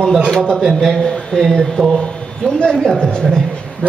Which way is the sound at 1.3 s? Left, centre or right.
Centre.